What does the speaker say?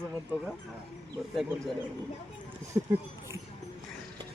म्हणतो का? बरं, पॅकअप झाल्यावर.